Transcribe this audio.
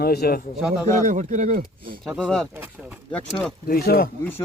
900। 7000, 7100, 200। 200।